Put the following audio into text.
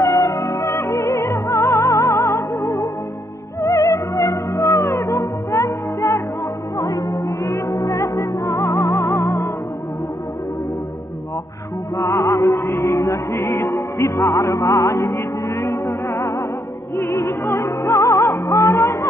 Fehér házunk, s könnyű boldog teste rak majd képet nálunk. Napsugár fényesít szivárvány időnkre, Így mondja arany.